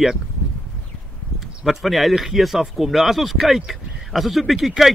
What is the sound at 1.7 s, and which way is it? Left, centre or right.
Speech, centre.